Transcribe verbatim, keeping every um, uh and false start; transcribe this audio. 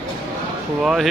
Waheguru.